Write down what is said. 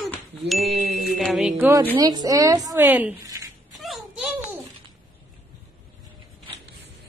Yay! Very good. Next is Will. Gimme.